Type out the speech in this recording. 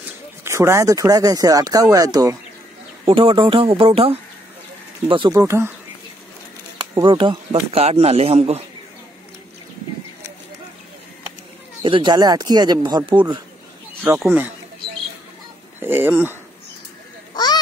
छुड़ाए तो छुड़ाए कैसे, अटका हुआ है तो। उठो उठो उठाओ, ऊपर उठाओ, बस ऊपर उठाओ, ऊपर उठाओ, बस काट ना ले हमको। ये तो जाले अटकी है जब भरपूर रकम है।